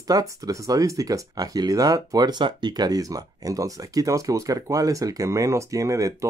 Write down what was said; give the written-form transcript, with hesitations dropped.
Stats, tres estadísticas: agilidad, fuerza y carisma. Entonces aquí tenemos que buscar cuál es el que menos tiene de